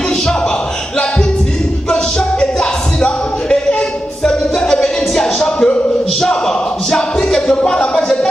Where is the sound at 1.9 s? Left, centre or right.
Centre.